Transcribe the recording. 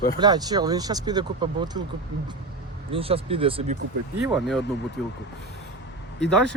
Бля, чел, він щас піде купить бутилку. Він щас піде собі купить пиво, не одну бутилку. І далі.